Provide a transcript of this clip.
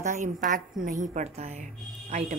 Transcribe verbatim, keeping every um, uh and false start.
Impact नहीं पड़ता है आइटम।